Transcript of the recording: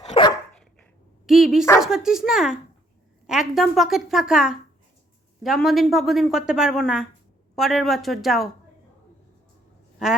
কি বিশ্বাস করছিস না? একদম পকেট ফাঁকা। জন্মদিন ফন্মদিন করতে পারবো না, পরের বছর যাও। হ্যাঁ।